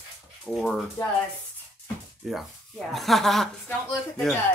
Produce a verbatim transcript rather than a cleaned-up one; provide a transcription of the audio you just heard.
Or dust. Yeah. Yeah. Just don't look at the Yeah.